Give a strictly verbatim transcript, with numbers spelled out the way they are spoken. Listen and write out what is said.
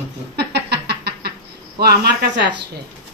ও আমার কাছে আসবে।